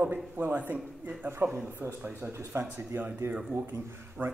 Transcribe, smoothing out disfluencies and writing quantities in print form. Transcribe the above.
Well, I think probably in the first place I just fancied the idea of walking right